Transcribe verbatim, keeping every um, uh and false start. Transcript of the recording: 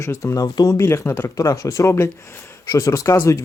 Щось там на автомобілях, на тракторах щось роблять, щось розказують.